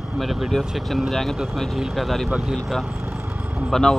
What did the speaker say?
मेरे video section में जाएंगे तो उसमें झील का, हज़ारीबाग झील का बना हुआ।